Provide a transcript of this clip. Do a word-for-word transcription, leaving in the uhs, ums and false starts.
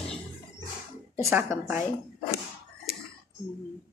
Tasakan pa eh.